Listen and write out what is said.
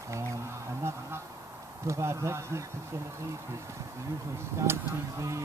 And that provides excellent facilities with the usual Sky TV.